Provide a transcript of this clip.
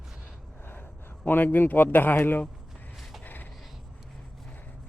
অনেকদিন পর দেখা হইলো।